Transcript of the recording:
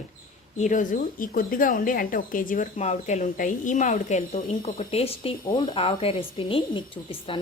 ఈరోజు ఈ కొద్దిగా ఉండే, అంటే 1 కేజీ వరకు మామిడికాయలు ఉంటాయి. ఈ మామిడికాయలతో ఇంకొక టేస్టీ ఓల్డ్ ఆవకాయ రెసిపీని మీకు చూపిస్తాను.